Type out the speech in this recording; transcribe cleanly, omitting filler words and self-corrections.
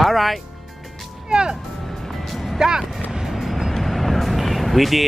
All right. Yeah. Stop. We did.